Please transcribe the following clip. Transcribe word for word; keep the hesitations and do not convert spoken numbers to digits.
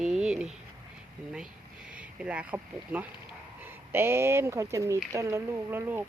นี้นี่เห็นไหม เวลาเขาปลูกเนาะ เต็มเขาจะมีต้นละลูกละลูก